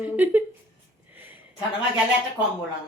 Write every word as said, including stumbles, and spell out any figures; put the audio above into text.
ঠান্ডা গেলে একটা কম্বল আনো।